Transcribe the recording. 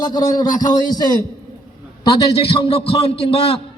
রাখা হয়েছে, তাদের যে সংরক্ষণ কিংবা।